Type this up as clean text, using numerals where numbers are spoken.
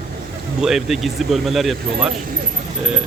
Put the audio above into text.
Bu evde gizli bölmeler yapıyorlar.